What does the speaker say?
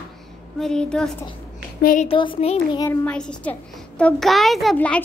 मेरी दोस्त है, मेरी दोस्त नहीं, मेरी my sister. तो गाइस अब लाइक।